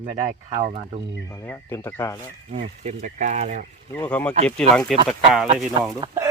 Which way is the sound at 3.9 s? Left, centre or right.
Centre.